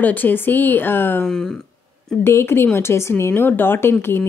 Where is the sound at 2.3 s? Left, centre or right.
Left.